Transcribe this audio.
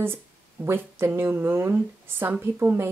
With the new moon, some people may